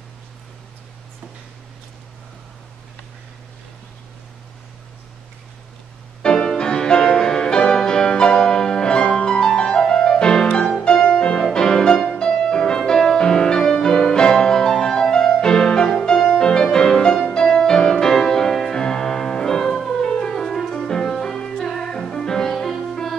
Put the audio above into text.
(no speech)